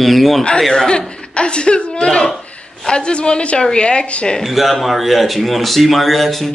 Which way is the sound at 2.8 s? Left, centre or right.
Left.